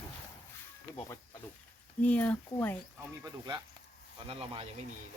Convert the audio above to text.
ไม่บอกปลาดุก เนี่ยกล้วย เอามีปลาดุกแล้ว ตอนนั้นเรามายังไม่มี